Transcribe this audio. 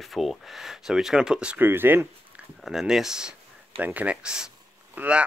4. So we're just going to put the screws in, and then this then connects that.